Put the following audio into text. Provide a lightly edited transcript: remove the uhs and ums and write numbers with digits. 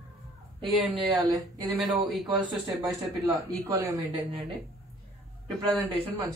ఇక ఏం చేయాలి, ఇది మీరు equals to step by step ఇట్లా ఈక్వల్గా మెయింటైన్ చేయండి, రిప్రజెంటేషన్ మంచిగా.